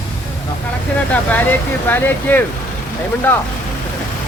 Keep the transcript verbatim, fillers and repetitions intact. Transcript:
Collection കേട്ടാ. Palliative, palliative ടൈമുണ്ടോ?